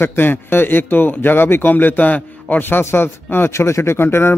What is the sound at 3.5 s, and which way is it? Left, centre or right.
Speech, left.